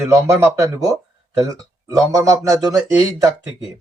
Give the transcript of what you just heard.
লম্বার মাপটা নিব, তাহলে লম্বার মাপ নেওয়ার জন্য এই দাগ থেকে।